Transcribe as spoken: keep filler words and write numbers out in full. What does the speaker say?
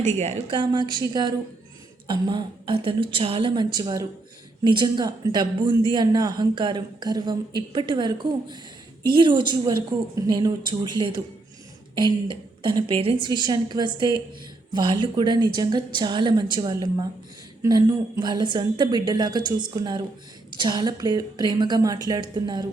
అడిగారు కామాక్షి గారు. అమ్మ, అతను చాలా మంచివారు. నిజంగా డబ్బు ఉంది అన్న అహంకారం, గర్వం ఇప్పటి వరకు ఈ రోజు వరకు నేను చూడలేదు. అండ్ తన పేరెంట్స్ విషయానికి వస్తే వాళ్ళు కూడా నిజంగా చాలా మంచి వాళ్ళమ్మా. నన్ను వాళ్ళ సొంత బిడ్డలాగా చూసుకున్నారు. చాలా ప్రే ప్రేమగా మాట్లాడుతున్నారు.